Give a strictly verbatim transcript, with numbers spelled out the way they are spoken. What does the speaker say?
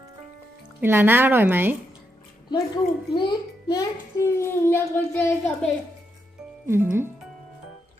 มิลาน่าอร่อยไหม มาถูกนี่นี่นี่นี่ก็จะจะไป อือหือ